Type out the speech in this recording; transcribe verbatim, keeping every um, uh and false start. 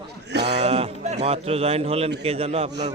আহ, মাত্র জয়েন্ট হলেন কে যেন আপনার?